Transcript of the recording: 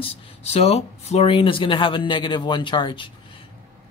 So fluorine is going to have a -1 charge.